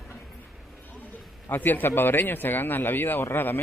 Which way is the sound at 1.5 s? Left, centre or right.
Left.